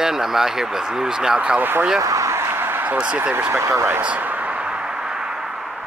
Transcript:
I'm out here with News Now California. So let's see if they respect our rights.